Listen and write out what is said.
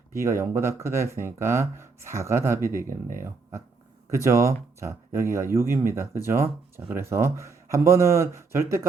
B가 0보다 크다 했으니까 4가 답이 되겠네요. 아, 그죠? 자, 여기가 6입니다. 그죠? 자, 그래서 한 번은 절대값.